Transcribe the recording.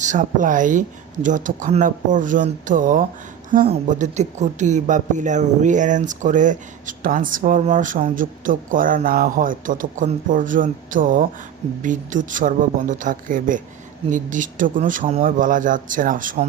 Supply যতক্ষণ না পর্যন্ত বৈদ্যুতিক খুঁটি বা পিলার রিঅ্যারেঞ্জ করে ট্রান্সফরমার সংযুক্ত করা না হয়, ততক্ষণ পর্যন্ত বিদ্যুৎ সরবরাহ বন্ধ থাকবে। নির্দিষ্ট কোনো সময় বলা যাচ্ছে না।